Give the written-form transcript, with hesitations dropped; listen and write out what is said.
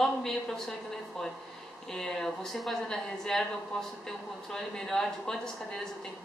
Nome, e-mail, professor e telefone. Você fazendo a reserva, eu posso ter um controle melhor de quantas cadeiras eu tenho que